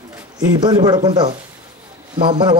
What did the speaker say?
ఈ ఇబ్బంది పడకుండా మన.